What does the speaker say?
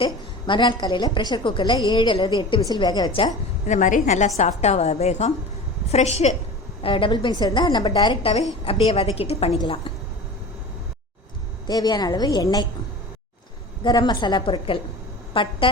மறுநாள் காலையில் ப்ரெஷர் குக்கரில் 7 அல்லது 8 விசில் வேக வச்சா இந்த மாதிரி நல்லா சாஃப்டாக வேகும். Fresh double beans இருந்தால் நம்ம டைரெக்டாகவே அப்படியே வதக்கிட்டு பண்ணிக்கலாம். தேவையான அளவு எண்ணெய், கரம் மசாலா பொருட்கள், பட்டை.